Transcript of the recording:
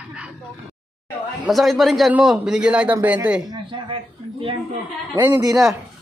Masakit pa rin tiyan mo. Binigyan na kitang 20. Masakit ang tiyan ko. Ngayon hindi na.